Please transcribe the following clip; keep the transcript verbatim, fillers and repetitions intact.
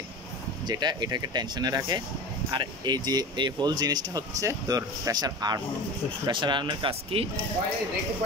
যেটা এটাকে টেনশনে রাখে। আর এই যে এই হোল জিনিসটা হচ্ছে তোর pressure arm. Pressure আর্মের কাজ কি?